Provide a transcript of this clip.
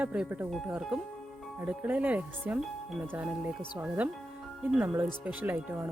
പ്രിയപ്പെട്ട കൂട്ടുകാർക്കും അടുക്കളയിലെ രഹസ്യം എന്ന ചാനലിലേക്ക് സ്വാഗതം. ഇന്ന് നമ്മളൊരു സ്പെഷ്യൽ ഐറ്റമാണ്.